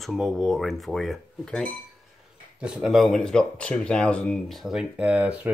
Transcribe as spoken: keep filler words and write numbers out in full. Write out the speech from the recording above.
Some more water in for you. Okay. This at the moment has got two thousand, I think, uh, three.